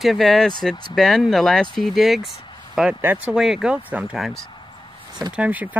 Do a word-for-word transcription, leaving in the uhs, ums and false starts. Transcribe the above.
As it's been the last few digs, but that's the way it goes sometimes. Sometimes you find